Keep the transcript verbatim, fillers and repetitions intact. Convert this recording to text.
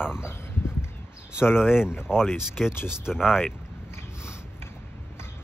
Solo en Oli Sketches Tonight.